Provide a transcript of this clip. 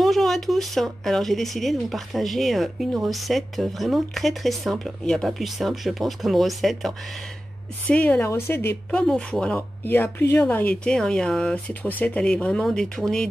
Bonjour à tous. Alors j'ai décidé de vous partager une recette vraiment très très simple. Il n'y a pas plus simple je pense comme recette. C'est la recette des pommes au four. Alors il y a plusieurs variétés, hein. Cette recette elle est vraiment détournée.